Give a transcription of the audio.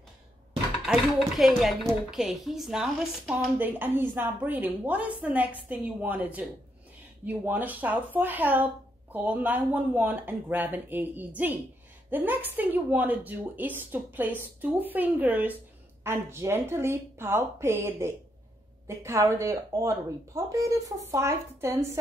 Are you okay? Are you okay? He's not responding and he's not breathing. What is the next thing you want to do? You want to shout for help, call 911 and grab an AED. The next thing you want to do is to place two fingers and gently palpate the carotid artery. Palpate it for 5 to 10 seconds.